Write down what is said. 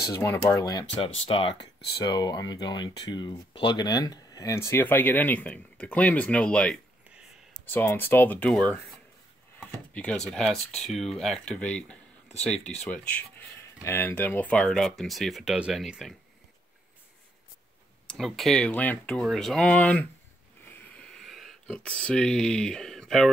This is one of our lamps out of stock, so I'm going to plug it in and see if I get anything. The claim is no light, so I'll install the door because it has to activate the safety switch, and then we'll fire it up and see if it does anything. Okay, lamp door is on. Let's see, power.